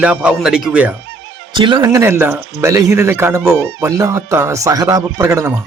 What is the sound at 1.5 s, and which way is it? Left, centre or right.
Speech, centre.